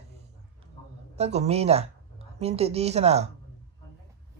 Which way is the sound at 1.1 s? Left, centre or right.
Centre.